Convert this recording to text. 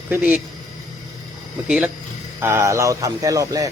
ขึ้นไปอีก เมื่อกี้แล้วเราทำแค่รอบแรก